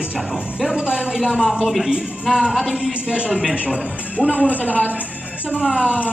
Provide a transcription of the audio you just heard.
Kristiyano, meron po tayong ilang mga committee na ating i-special mention. Unang-una sa lahat, sa mga